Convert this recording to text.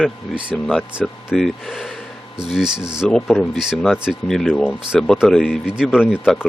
18, з опором 18 міліом. Все, батареї відібрані, також.